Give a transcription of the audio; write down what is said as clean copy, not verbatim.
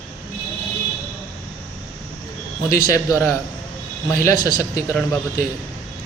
મોદી સાહેબ દ્વારા મહિલા સશક્તિકરણ બાબતે.